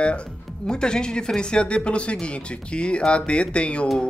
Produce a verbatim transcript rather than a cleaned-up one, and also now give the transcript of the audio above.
Muita gente diferencia a D pelo seguinte, que a D tem o